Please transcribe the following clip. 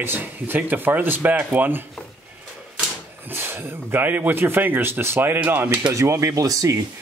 You take the farthest back one, guide it with your fingers to slide it on because you won't be able to see.